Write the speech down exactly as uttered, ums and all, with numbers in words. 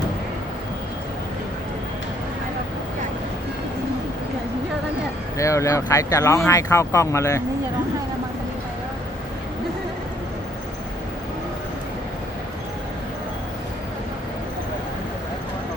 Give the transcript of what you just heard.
เยอะแล้วเนี่ย เร็วเร็วใครจะร้องไห้เข้ากล้องมาเลย นี่อย่าร้องไห้นะมาไปแล้ว